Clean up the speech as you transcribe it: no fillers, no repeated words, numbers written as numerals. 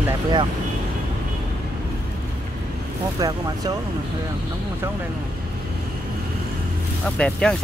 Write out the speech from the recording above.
Đẹp ghê không? Mốt ra có mã số luôn nè, đóng mã số đây luôn. Ốc đẹp chứ.